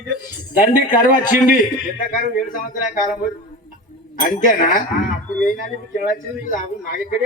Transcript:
దండి కరువు వచ్చింది. ఎంత కాలం? 7 సంవత్సరాల కాలం. అంతేనా? అప్పుడు పోయినా ఇప్పుడు వచ్చింది. మాకెక్కడే.